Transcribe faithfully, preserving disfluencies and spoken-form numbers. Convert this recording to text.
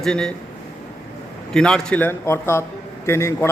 যিনি ট্রেনার ছিলেন, অর্থাৎ ট্রেনিং করা।